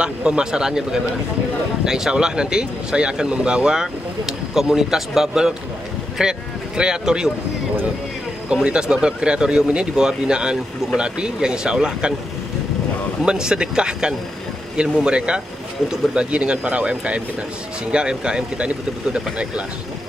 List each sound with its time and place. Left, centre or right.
0.0 s a man's voice: centre
8.6 s speech: centre
13.2 s speech: centre